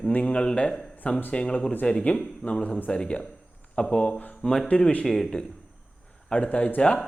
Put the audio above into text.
നിങ്ങളുടെ സംശയങ്ങളെക്കുറിച്ചായിരിക്കും നമ്മൾ സംസാരിക്കുക. അപ്പോൾ മറ്റൊരു വിഷയമായിട്ട് അടുത്ത ആഴ്ച.